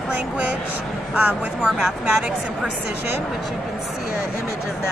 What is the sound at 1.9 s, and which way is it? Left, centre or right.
Speech, centre.